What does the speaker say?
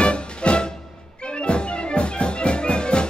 (no speech)